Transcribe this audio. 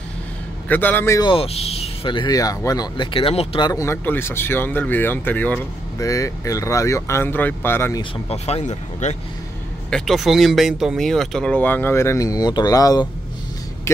¿Qué tal, amigos? Feliz día. Bueno, les quería mostrar una actualización del video anterior del radio Android para Nissan Pathfinder, ¿ok? Esto fue un invento mío, esto no lo van a ver en ningún otro lado.